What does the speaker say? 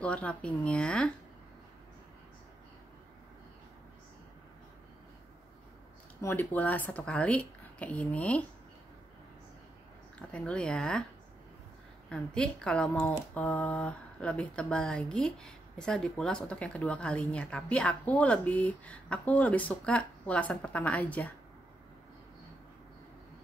Warna pinknya mau dipulas satu kali kayak gini, katain dulu ya. Nanti kalau mau lebih tebal lagi bisa dipulas untuk yang kedua kalinya, tapi aku lebih suka pulasan pertama aja.